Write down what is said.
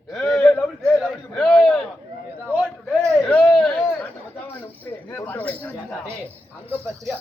டேய், லவ்லி, டேய், லவ்லி. ஏய். போட்டு, டேய். அந்த மச்சான் விட்டு, கொண்டு வை. டேய், அங்க பேசுறியா?